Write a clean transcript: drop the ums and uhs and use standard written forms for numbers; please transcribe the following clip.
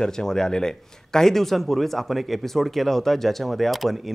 चर्चेमध्ये आलेलं आहे. काही दिवसांपूर्वीच आपण एक एपिसोड केला होता ज्याच्यामध्ये आपण.